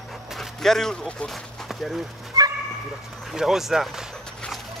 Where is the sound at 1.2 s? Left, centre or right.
Centre.